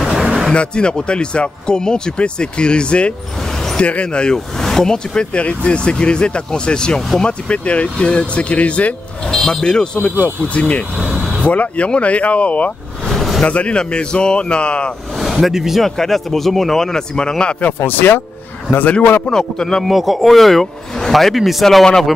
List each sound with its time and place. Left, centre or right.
0.0 s vehicle: centre
0.5 s speech: centre
4.6 s speech: centre; by 8.9 s left
9.3 s speech: centre; by 12.7 s left
13.1 s vehicle: centre
13.4 s speech: left
15.3 s speech: centre
15.8 s speech: centre
17.7 s a man's voice: left
19.3 s speech: centre
19.8 s speech: centre